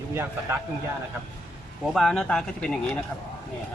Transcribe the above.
ยุ่งยากสตาร์ทยุ่งยากนะครับ หัวบาร์หน้าตาก็จะเป็นอย่างนี้นะครับนี่ฮะ